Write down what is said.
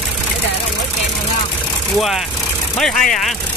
Cái đề nó quấy ken luôn không? Wow, mới thay hả?